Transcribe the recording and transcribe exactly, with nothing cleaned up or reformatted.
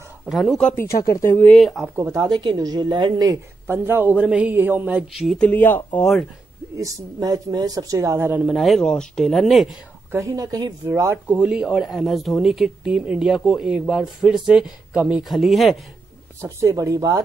रनों का पीछा करते हुए आपको बता दें कि न्यूजीलैंड ने पंद्रह ओवर में ही यह मैच जीत लिया और इस मैच में सबसे ज्यादा रन बनाए रॉस टेलर ने। कहीं ना कहीं विराट कोहली और एम एस धोनी की टीम इंडिया को एक बार फिर से कमी खली है। सबसे बड़ी बात।